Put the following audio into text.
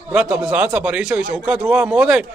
Brata blizanca Baričevića u kadru vam ovdje.